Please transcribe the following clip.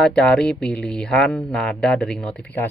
Cari pilihan nada dering notifikasi.